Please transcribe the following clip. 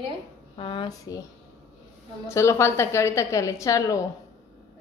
Ah, sí. Solo falta que ahorita que al echarlo.